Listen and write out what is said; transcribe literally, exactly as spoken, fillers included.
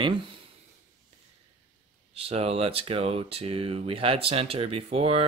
So let's go to, we had center before.